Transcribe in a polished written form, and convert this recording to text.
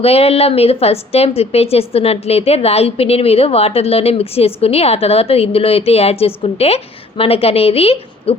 ఒకవేళ మీరు first time prepare చేస్తున్నట్లయితే రాగి పిండిని మీరు వాటర్లోనే మిక్స్ చేసుకుని ఆ తర్వాత ఇందులో అయితే యాడ్ చేసుకుంటే మనకనేది.